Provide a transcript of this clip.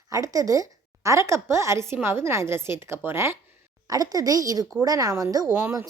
அடுத்தது அரை கப்பு அரிசி மாவு நான் இதில் சேர்த்துக்க போகிறேன். அடுத்தது இது கூட நான் வந்து ஓமம்.